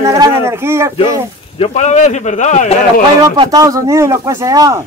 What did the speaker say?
Una gran energía que... Yo para ver si es verdad. Se lo puede llevar para Estados Unidos y lo cuece allá.